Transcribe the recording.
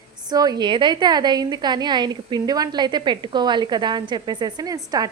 So ఏదైతే అదయింది, కానీ ఆయనకి పిండి వంటలు అయితే పెట్టుకోవాలి కదా అని చెప్పేసి నేను స్టార్ట్.